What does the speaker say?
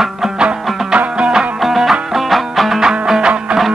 (no speech)